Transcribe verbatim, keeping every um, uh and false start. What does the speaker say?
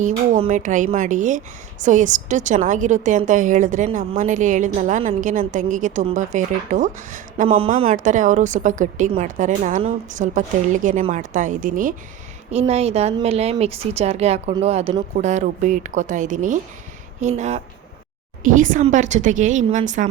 ನೀವು ಒಮ್ಮೆ ಟ್ರೈ ಮಾಡಿ. ಸೊ ಎಷ್ಟು ಚೆನ್ನಾಗಿರುತ್ತೆ ಅಂತ ಹೇಳಿದ್ರೆ, ನಮ್ಮನೇಲಿ ಹೇಳಿದ್ನಲ್ಲ, ನನಗೆ ನನ್ನ ತಂಗಿಗೆ ತುಂಬ ಫೇವ್ರೇಟು. ನಮ್ಮಮ್ಮ ಮಾಡ್ತಾರೆ, ಅವರು ಸ್ವಲ್ಪ ಗಟ್ಟಿಗೆ ಮಾಡ್ತಾರೆ, ನಾನು ಸ್ವಲ್ಪ ತೆಳ್ಳಗೆ ಮಾಡ್ತಾ ಇದ್ದೀನಿ. ಇನ್ನು ಇದಾದಮೇಲೆ ಮಿಕ್ಸಿ ಜಾರ್ಗೆ ಹಾಕ್ಕೊಂಡು ಅದನ್ನು ಕೂಡ ರುಬ್ಬಿ ಇಟ್ಕೋತಾ ಇದ್ದೀನಿ. ಇನ್ನು ಈ ಸಾಂಬಾರು ಜೊತೆಗೆ ಇನ್ನೊಂದು ಸಾಂಬಾರು.